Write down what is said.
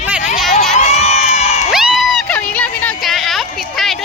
ไม่นะยายา วิ่งเข้าอีกแล้วพี่น้องจ๋าเอาปิดท้ายด้ว